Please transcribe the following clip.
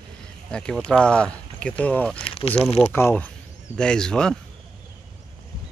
Aqui eu tô usando o bocal 10 van.